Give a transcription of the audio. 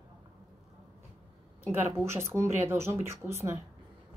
Горбуша, скумбрия, должно быть вкусно.